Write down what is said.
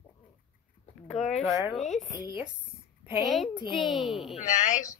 Girl is painting. Nice.